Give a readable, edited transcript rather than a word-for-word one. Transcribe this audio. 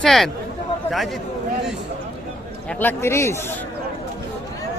1,30,000।